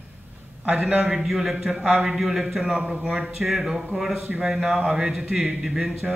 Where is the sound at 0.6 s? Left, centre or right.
Right.